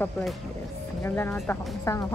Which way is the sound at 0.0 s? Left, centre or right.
Centre.